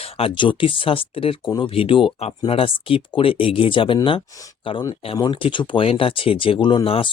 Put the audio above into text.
আর জ্যোতিষশাস্ত্রের কোনো ভিডিও আপনারা স্কিপ করে এগিয়ে যাবেন না, কারণ এমন কিছু পয়েন্ট আছে যেগুলো না।